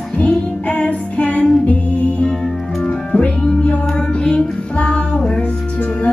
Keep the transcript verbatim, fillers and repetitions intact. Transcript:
Pink as can be. Bring your pink flowers to